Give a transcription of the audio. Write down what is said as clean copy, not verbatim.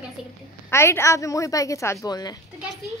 कैसे करते? आइट आपने मोहित भाई के साथ बोलना है। तो कैसी?